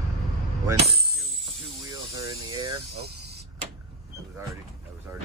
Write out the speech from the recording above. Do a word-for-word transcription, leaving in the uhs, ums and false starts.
When the two, two wheels are in the air, oh, that was already, that was already.